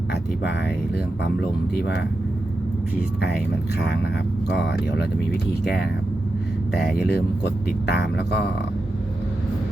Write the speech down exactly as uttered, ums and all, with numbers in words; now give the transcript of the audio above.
อธิบายเรื่องปั๊มลมที่ว่า พี เอส ไอ มันค้างนะครับ ก็เดี๋ยวเราจะมีวิธีแก้นะครับ แต่อย่าลืมกดติดตามแล้วก็